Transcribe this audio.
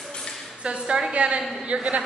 So start again, and you're gonna